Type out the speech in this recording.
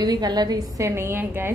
भी कलर इससे नहीं है गाइस।